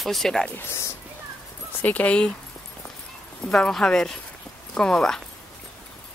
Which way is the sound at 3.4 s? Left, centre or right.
Centre.